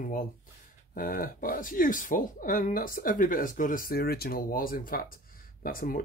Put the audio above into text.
One. But it's useful, and that's every bit as good as the original was. In fact, that's a much